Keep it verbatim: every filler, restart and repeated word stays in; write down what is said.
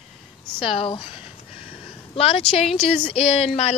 So, a lot of changes in my